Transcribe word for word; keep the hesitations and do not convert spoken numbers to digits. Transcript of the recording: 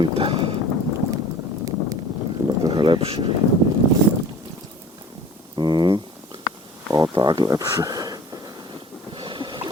Chyba trochę lepszy. Mm. O tak, lepszy.